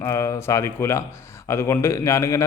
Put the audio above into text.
സാധിക്കില്ല. അതുകൊണ്ട് ഞാനിങ്ങനെ.